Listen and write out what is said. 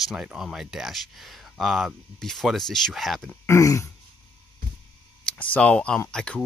Light on my dash before this issue happened. So I could